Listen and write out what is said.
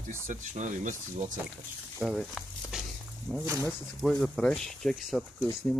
Ти се сетиш ноември месец изолация да правиш. Да, бе. Ноември месец какво и да правиш? Чакай сега тук да снимам.